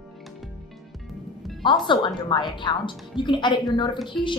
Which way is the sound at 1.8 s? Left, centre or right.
Centre.